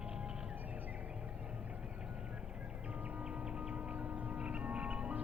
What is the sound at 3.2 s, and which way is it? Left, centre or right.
Music, right.